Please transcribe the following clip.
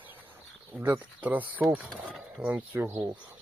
Для тросов ланцюгов.